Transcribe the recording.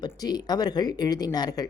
பற்றி அவர்கள் எழுதினார்கள்.